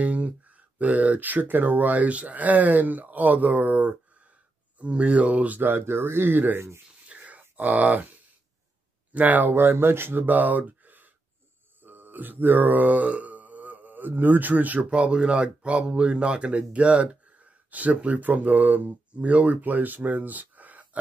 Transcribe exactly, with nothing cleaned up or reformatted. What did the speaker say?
Their chicken and rice and other meals that they're eating. Uh, now, what I mentioned about their uh, nutrients you're probably not probably not gonna get simply from the meal replacements.